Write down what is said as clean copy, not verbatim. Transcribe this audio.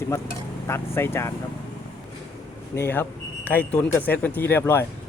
สิมาตักใส่จานครับ นี่ครับไข่ตุ๋นก็เสร็จเป็นที่เรียบร้อย